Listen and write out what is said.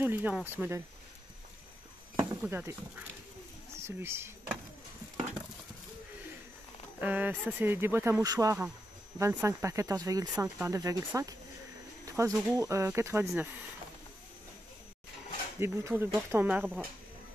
Joli hein, ce modèle. Regardez, c'est celui-ci. Ça, c'est des boîtes à mouchoirs. 25 par 14,5 par 9,5. 3,99 €. Des boutons de porte en marbre.